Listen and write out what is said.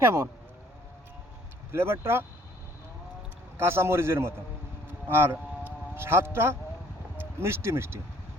কেমন? ফ্লেভারটা কাঁচামরিচের মতো, আর স্বাদটা মিষ্টি মিষ্টি।